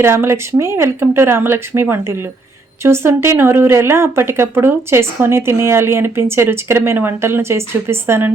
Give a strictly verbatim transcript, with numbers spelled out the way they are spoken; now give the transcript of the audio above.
Ramalakshmi. Welcome to Ramalakshmi Vantillu. చూస్తుంటే నోరూరేలా అప్పటికప్పుడు చేసుకొని తినేయాలి అనిపించే రుచికరమైన వంటలను చేసి చూపిస్తానండి.